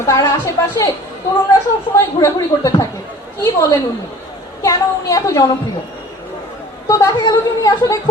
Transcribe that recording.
তার আশেপাশে তরুণরা সবসময় ঘোরাঘুরি করতে থাকে, কি বলেন উনি, কেন উনি এত জনপ্রিয়? তো দেখা গেল যে উনি আসলে।